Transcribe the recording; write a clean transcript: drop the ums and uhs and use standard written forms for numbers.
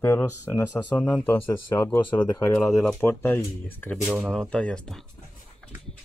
Perros en esa zona, entonces si algo se lo dejaría al lado de la puerta y escribiré una nota y ya está.